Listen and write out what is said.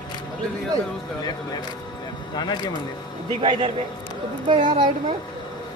जाना चाहिए मंदिर। ऋतिक भाई इधर पे। ऋतिक भाई यहाँ राइट में।